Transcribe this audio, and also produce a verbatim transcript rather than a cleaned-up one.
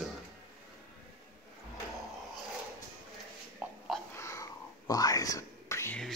That is a beautiful.